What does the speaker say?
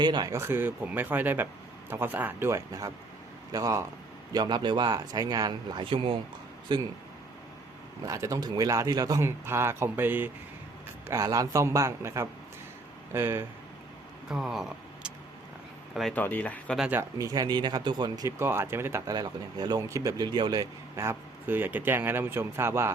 หน่อยก็คือผมไม่ค่อยได้แบบทำความสะอาดด้วยนะครับ แล้วก็ยอมรับเลยว่าใช้งานหลายชั่วโมง ซึ่ง มันอาจจะต้องถึงเวลาที่เราต้องพาคอมไป ร้านซ่อมบ้างนะครับ เออ ก็ อะไรต่อดีล่ะ ก็น่าจะมีแค่นี้นะครับ ทุกคนคลิปก็อาจจะไม่ได้ตัดอะไรหรอกเนี่ยเดี๋ยวลงคลิปแบบเรียวๆเลยนะครับ คืออยากจะแจ้งให้ท่านผู้ชมทราบว่า